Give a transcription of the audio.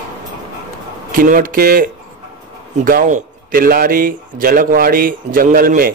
किनवट के गांव तिल्लारी जलकवाड़ी जंगल में।